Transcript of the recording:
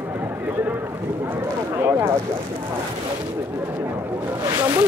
冷不？